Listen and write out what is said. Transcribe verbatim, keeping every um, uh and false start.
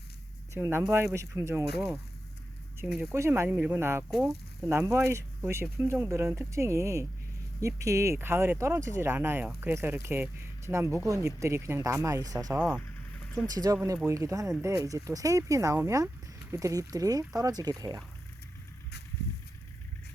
지금 남부하이부시 품종으로 지금 이제 꽃이 많이 밀고 나왔고, 또 남부하이부시 품종들은 특징이 잎이 가을에 떨어지질 않아요. 그래서 이렇게 지난 묵은 잎들이 그냥 남아 있어서 좀 지저분해 보이기도 하는데, 이제 또 새 잎이 나오면 이들 잎들이 떨어지게 돼요.